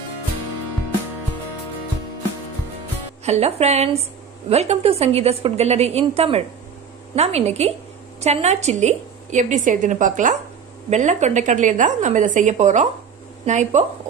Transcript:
Hello friends, welcome to Sangeetha's food gallery in Tamil. நாம் இன்னைக்கு chana chilli எப்படி செய்யுதுன்னு பார்க்கலாம். வெள்ளை கொண்டைக்கடலையை தான் நம்ம இதை செய்ய போகிறோம். நான் இப்போ